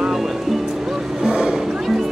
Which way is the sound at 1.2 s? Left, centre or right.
Right.